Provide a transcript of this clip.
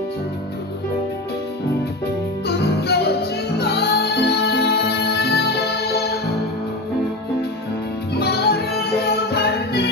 꿈도 주고 멀어져.